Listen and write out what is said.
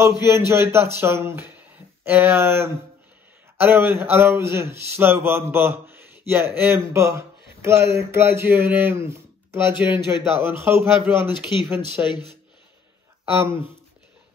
Hope you enjoyed that song. I know it was a slow one, but yeah, but glad you enjoyed that one. Hope everyone is keeping safe.